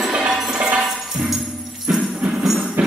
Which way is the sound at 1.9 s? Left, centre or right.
Right.